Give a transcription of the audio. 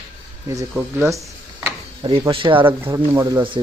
এই যে Coke glass. আর এই পাশে আর এক ধরনের মডেল আছে।